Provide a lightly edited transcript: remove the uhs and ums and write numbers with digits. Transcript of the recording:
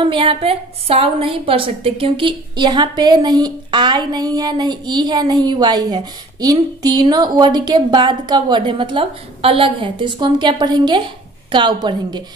हम यहाँ पे साउ नहीं पढ़ सकते क्योंकि यहाँ पे नहीं आई नहीं है, नहीं ई है, नहीं वाई है, इन तीनों वर्ड के बाद का वर्ड है, मतलब अलग है। तो इसको हम क्या पढ़ेंगे, काउ पढ़ेंगे।